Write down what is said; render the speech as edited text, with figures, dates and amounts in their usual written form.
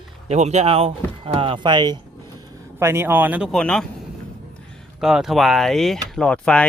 เดี๋ยวผมจะเอา ไฟนีออนนะทุกคนเนาะ ก็ถวายหลอดไฟ